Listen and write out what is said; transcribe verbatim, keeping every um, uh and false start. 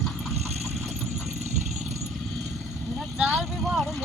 जाळ बी वाढून.